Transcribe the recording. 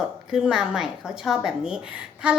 ๆขึ้นมาใหม่เขาชอบแบบนี้ถ้า